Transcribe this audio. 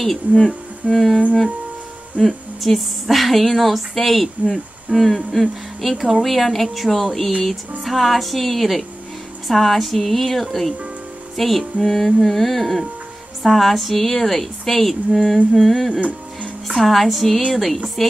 It. 実際の say it. In Korean actual is 사실의, 사실의. Say it. 사실의, say it. 사실의, say.